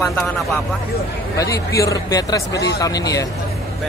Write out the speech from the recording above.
Pantangan apa-apa. Berarti pure bed rest berarti tahun ini ya?